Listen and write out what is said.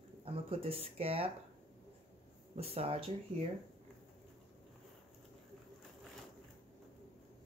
I'm gonna put this scalp massager here.